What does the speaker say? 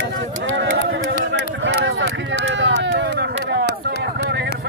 به افتخار سخی. نام خدا. سوارکار.